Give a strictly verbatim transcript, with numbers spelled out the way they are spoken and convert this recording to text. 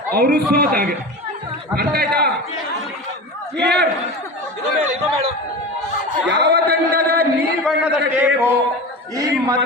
ಅವರು ಸೋತಾಗೆ. ಅರ್ಥ ಆಯ್ತಾ? ಕ್ಲಿಯರ್? ಯಾವ ತಂಡದ ನೀಲಿ ಬಣ್ಣದ ಟೇಪು ಈ.